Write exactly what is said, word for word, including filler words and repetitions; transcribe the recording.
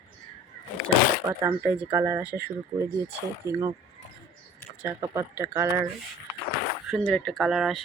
চাকাপাত আমটা এই যে কালার আসা শুরু করে দিয়েছে। কিং অফ চাকাপাতটা কালার সুন্দর একটা কালার আসা।